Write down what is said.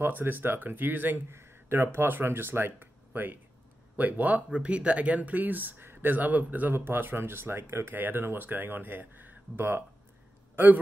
Parts of this that are confusing. There are parts where I'm just like, wait, wait, what? Repeat that again, please. There's other parts where I'm just like, okay, I don't know what's going on here. But overall,